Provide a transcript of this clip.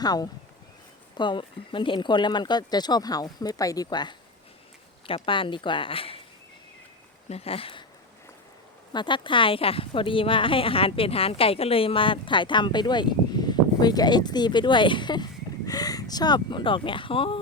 เห่า พอมันเห็นคนแล้วมันก็จะชอบเห่าไม่ไปดีกว่า กลับบ้านดีกว่า นะคะ มาทักทายค่ะ พอดีมาให้อาหารเปลี่ยนอาหารไก่ก็เลยมาถ่ายทำไปด้วย คุยกับ FC ไปด้วย ชอบดอกเนี่ยหอ